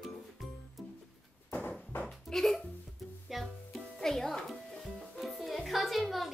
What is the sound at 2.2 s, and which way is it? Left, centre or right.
Hiccup, centre.